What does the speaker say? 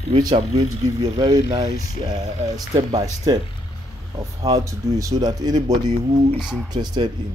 which I'm going to give you a very nice step-by-step of how to do it, so that anybody who is interested in